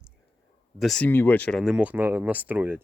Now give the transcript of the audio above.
До 7 вечора не мог настроїть.